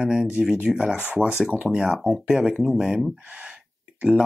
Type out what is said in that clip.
Un individu à la fois, c'est quand on est en paix avec nous-mêmes. Là,